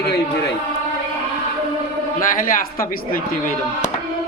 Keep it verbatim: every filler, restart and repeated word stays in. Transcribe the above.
ফেরাই। না হলে আস্তা পিস লইতে হবে এরকম।